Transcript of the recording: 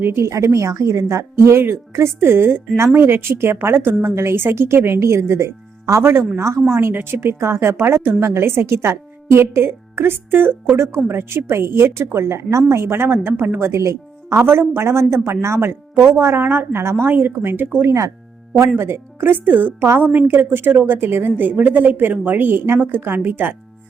வீட்டில் அடிமையாக இருந்தாள். 7. கிறிஸ்து நம்மை ரட்சிக்க பல துன்பங்களை சகிக்க வேண்டி இருந்தது. அவளும் நாகமானின் ரட்சிப்பிற்காக பல துன்பங்களை சகித்தாள். 8. கிறிஸ்து கொடுக்கும் ரட்சிப்பை ஏற்றுக்கொள்ள நம்மை பலவந்தம் பண்ணுவதில்லை. அவளும் பலவந்தம் பண்ணாமல் போவாரானால் நலமாயிருக்கும் என்று கூறினாள். 9. கிறிஸ்து பாவம் என்கிற குஷ்டரோகத்திலிருந்து விடுதலை பெறும் வழியை நமக்கு காண்பித்தார்.